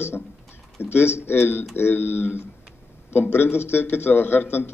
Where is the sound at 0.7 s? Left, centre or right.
Left.